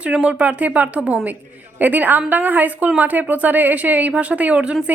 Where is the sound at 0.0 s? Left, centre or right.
Centre.